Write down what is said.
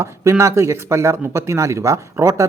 പിണ്ണാക്ക് എക്സ്പെല്ലർ 34 രൂപ, റോട്ടറി.